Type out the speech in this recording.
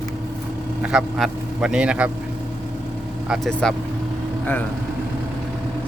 นะครับ อัดวันนี้นะครับ อัดเสร็จสับ เออ